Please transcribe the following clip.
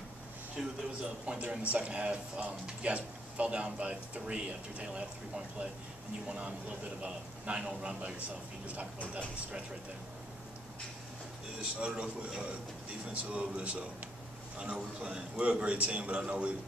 Two, there was a point there in the second half. You guys fell down by 3 after Taylor had a three-point play, and you went on a little bit of a 9-0 run by yourself. Can you just talk about that stretch right there? Yeah, it started off with defense a little bit, so I know we're playing. We're a great team, but I know we